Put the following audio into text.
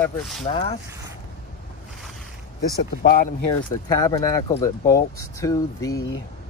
Levertts mast. This at the bottom here is the tabernacle that bolts to the